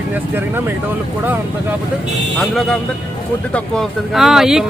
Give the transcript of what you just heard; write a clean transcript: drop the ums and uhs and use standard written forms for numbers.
Business జరిగినా మిగతా వాళ్ళకి కూడా అంత కాకపోతే అందులో కాకుండా కొద్ది తక్కువ అవుతుంది. కానీ.